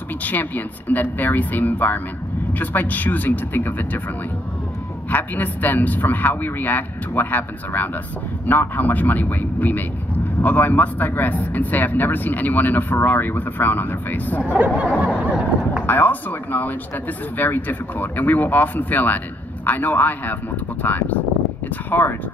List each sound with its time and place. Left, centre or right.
0.2 s speech: left
5.1 s speech: left
15.0 s speech: centre
15.9 s speech: left